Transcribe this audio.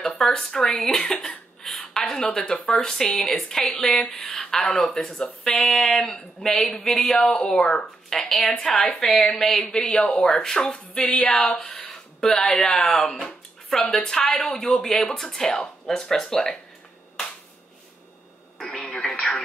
The first screen, I just know that the first scene is Caitlin. I don't know if this is a fan-made video or an anti-fan made video or a truth video, but from the title, you'll be able to tell. Let's press play. Mean you're gonna turn